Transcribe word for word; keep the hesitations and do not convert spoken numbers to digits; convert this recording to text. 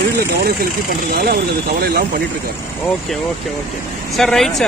தொழில கவனம் செலுத்தி பண்றதால அவருக்கு அது கவலை இல்லாம பண்ணிட்டு இருக்காரு. Okay okay okay sir, right sir.